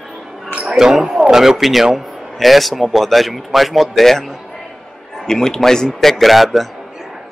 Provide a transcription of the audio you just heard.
Então, na minha opinião, essa é uma abordagem muito mais moderna e muito mais integrada.